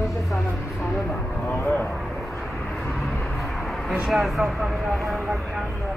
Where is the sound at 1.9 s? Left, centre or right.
Centre.